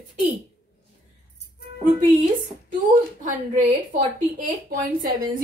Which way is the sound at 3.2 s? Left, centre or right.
Right.